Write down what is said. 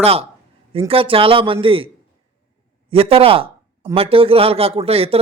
ఇంకా చాలామంది ఇతర మట్టి విగ్రహాలు కాకుండా ఇతర.